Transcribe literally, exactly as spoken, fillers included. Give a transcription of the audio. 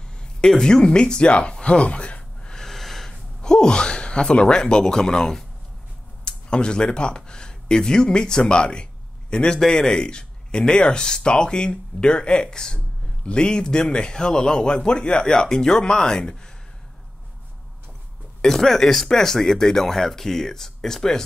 If you meet, y'all, oh my God. Whew, I feel a rant bubble coming on. I'm gonna just let it pop. If you meet somebody in this day and age and they are stalking their ex, leave them the hell alone. Like, what? Yeah, yeah. In your mind, especially if they don't have kids, especially.